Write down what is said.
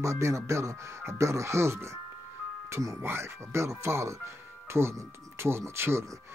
By being a better husband to my wife, a better father towards my children.